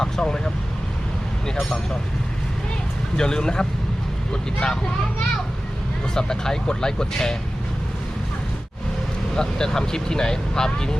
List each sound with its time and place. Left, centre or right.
0.0 s speech: centre
1.5 s speech: centre
3.2 s speech: centre
6.1 s speech: centre
9.3 s speech: centre